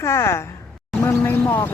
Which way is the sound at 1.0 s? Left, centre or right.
Left.